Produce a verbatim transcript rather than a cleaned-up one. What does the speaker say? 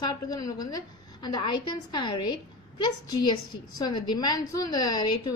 சாப்பிட்டது நம்மளுக்கு வந்து அந்த ஐட்டம்ஸ்க்கான rate plus GST. So அந்த டிமாண்ட்ஸும் அந்த ரேட்டும்.